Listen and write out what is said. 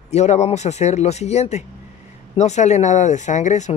Y ahora vamos a hacer lo siguiente. No sale nada de sangre, es un